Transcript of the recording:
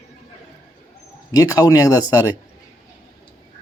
घे खाऊन एकदा सारे.